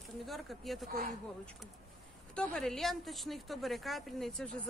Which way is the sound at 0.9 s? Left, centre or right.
Right.